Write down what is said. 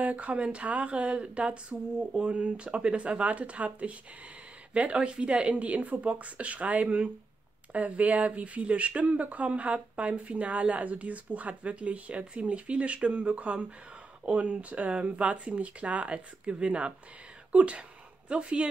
Kommentare dazu und ob ihr das erwartet habt. Ich werde euch wieder in die Infobox schreiben, wer wie viele Stimmen bekommen hat beim Finale. Also dieses Buch hat wirklich ziemlich viele Stimmen bekommen und war ziemlich klar als Gewinner. Gut, so viel.